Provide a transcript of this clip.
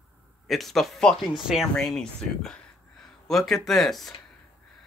It's the fucking Sam Raimi suit. Look at this.